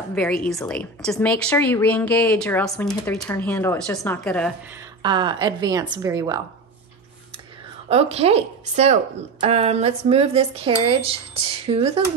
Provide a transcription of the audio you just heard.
Very easily. Just make sure you re-engage, or else when you hit the return handle, it's just not gonna advance very well. Okay, so let's move this carriage to the